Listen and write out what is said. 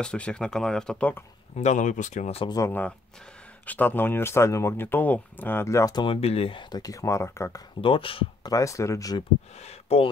Приветствую всех на канале Автоток. В данном выпуске у нас обзор на штатно-универсальную магнитолу для автомобилей таких марок, как Dodge, Chrysler и Jeep. Полный